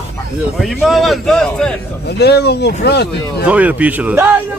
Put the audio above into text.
Ima vas dosta! Ne mogu pratiti. Zovi je piće da. Daj.